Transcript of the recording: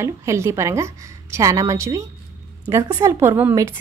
Healthy పరంగా చాలా మంచివి. గసగసాలు పూర్వం మెడిసిన్.